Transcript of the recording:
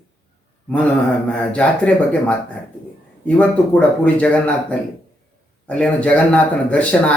ಜಾತ್ರೆ ಬಗ್ಗೆ ಮಾತನಾಡ್ತೀವಿ. ಇವತ್ತು ಕೂಡ ಪುರಿ ಜಗನ್ನಾಥನಲ್ಲಿ ಅಲ್ಲೇನೋ ಜಗನ್ನಾಥನ ದರ್ಶನ.